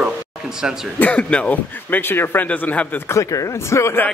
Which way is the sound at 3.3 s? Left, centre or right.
Left.